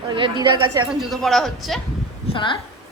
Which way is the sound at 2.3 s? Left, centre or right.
Centre.